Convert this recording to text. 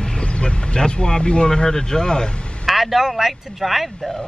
But that's why I be wanting her to drive. I don't like to drive though.